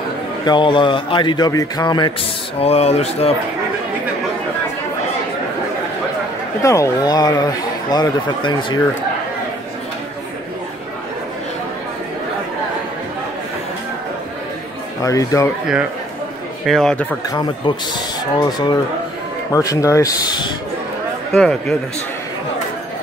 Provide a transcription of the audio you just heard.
Got all the IDW comics, all the other stuff. They've done a lot of different things here. IDW, yeah. Made a lot of different comic books, all this other merchandise. Oh, goodness.